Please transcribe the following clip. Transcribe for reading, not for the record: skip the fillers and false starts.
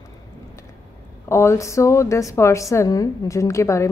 Also this person जिनके बारे